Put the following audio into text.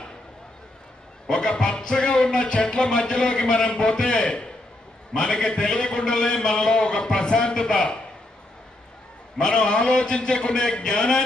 ఒక పచ్చగా ఉన్న చెట్ల మధ్యలోకి మనం పోతే మనకి తెలియకుండానే మనలో ఒక ప్రశాంతత, మనం ఆలోచించుకునే జ్ఞానాన్ని.